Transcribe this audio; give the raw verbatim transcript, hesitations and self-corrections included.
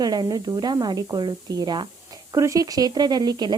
ದೂರ ಮಾಡಿಕೊಳ್ಳುತ್ತೀರಾ. ಕೃಷಿ ಕ್ಷೇತ್ರದಲ್ಲಿ ಕೆಲಸ.